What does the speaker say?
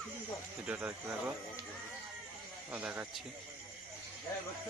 ভিডিওটা দেখতে থাকো, দেখাচ্ছি।